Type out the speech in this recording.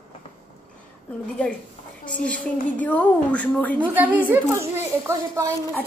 Non mais dégage. Si je fais une vidéo où je me ridiculise Vous avez vu et tout. Quand j'ai parlé de monsieur.